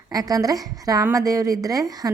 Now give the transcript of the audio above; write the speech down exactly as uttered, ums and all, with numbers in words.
ಯಾಕಂದರೆ ರಾಮದೇವರಿದ್ದರೆ.